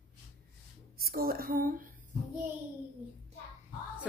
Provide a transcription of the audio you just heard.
School at home. Yay. So